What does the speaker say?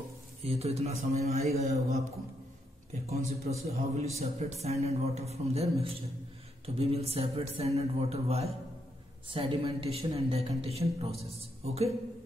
ये तो इतना समय में आ ही गया होगा आपको कि कौन सी process, how will you separate sand and water from their mixture. तो we will separate sand and water by sedimentation and decantation process. Okay.